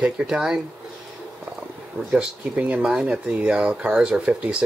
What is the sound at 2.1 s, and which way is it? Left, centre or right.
Speech, centre.